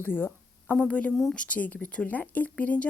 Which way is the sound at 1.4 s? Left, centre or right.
Left.